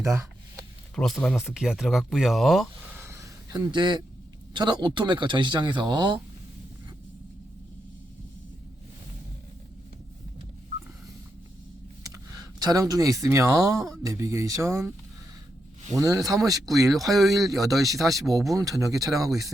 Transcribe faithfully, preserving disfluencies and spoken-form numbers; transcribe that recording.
플러스 마이너스 기아 들어갔고요. 현재 천안 오토메카 전시장에서 촬영 중에 있으며 내비게이션 오늘 삼월 십구일 화요일 여덟 시 사십오 분 저녁에 촬영하고 있습니다.